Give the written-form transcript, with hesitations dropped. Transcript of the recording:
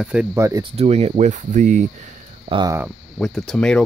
Method, but it's doing it with the tomato.